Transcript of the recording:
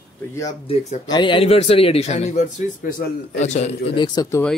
तो ये आप देख सकते हो anniversary edition, anniversary special. अच्छा देख सकते हो भाई।